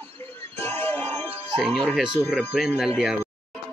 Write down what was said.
Señor Jesús, reprenda al diablo.